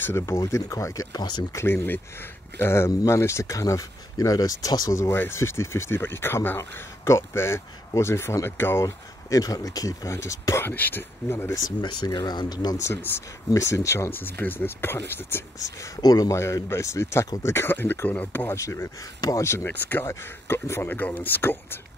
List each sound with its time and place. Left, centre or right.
0.0 s speech: left
0.4 s speech: left
1.1 s speech: left
1.5 s speech: left
4.9 s speech: left
8.8 s speech: left
10.7 s speech: left
12.1 s speech: left
12.8 s speech: left
14.1 s speech: left
16.0 s speech: left
16.3 s speech: left
18.5 s speech: left
19.7 s speech: left